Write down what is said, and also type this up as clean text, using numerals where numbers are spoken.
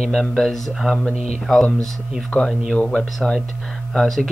Members, how many albums you've got in your website. So it